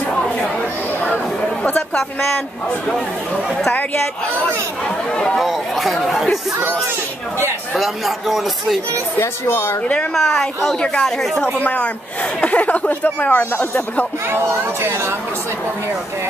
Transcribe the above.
What's up, Coffee Man? Tired yet? Oh, I'm exhausted. Yes. But I'm not going to sleep. Yes, you are. Neither am I. Oh, dear God, it hurts to help with my arm. I lift up my arm. That was difficult. Oh, Jana, I'm going to sleep over here, okay?